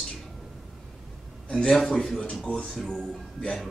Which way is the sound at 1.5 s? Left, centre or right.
Centre.